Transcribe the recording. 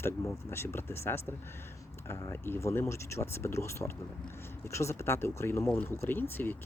Так мовити, наші брати-сестри, і вони можуть відчувати себе другосортними. Якщо запитати україномовних українців, які